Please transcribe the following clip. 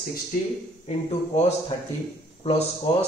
60 into cos 30 plus cos।